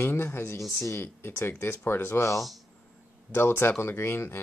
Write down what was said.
As you can see, it took this part as well. Double tap on the green and